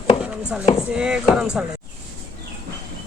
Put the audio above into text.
গরম চালাইছে, গরম চালাইছে।